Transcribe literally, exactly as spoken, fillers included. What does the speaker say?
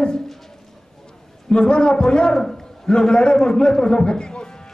Nos van a apoyar, lograremos nuestros objetivos.